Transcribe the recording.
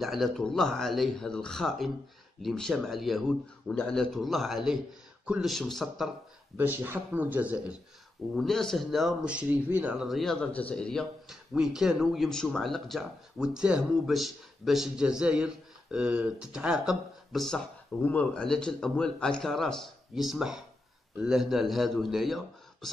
نعلة الله عليه هذا الخائن اللي مشى مع اليهود، ونعلة الله عليه كلش مسطر باش يحطموا الجزائر. وناس هنا مشرفين على الرياضة الجزائرية وين كانوا يمشوا مع لقجع وتاهموا باش الجزائر تتعاقب، بصح هما على جال أموال الكراس يسمح لهنا لهذو هنايا.